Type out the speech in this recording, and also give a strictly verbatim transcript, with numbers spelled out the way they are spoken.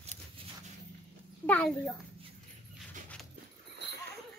डाल दियो।